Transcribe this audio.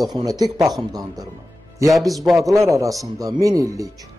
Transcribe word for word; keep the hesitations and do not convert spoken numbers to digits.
Fonetik baxımdandırmı? Ya biz bu adlar arasında min illik